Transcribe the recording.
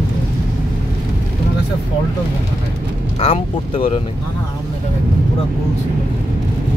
তোমার কাছে ফল টল মনে হয়। আম পড়তে পারে অনেক। না না, আম এটা একদম পুরো গোল ছিল।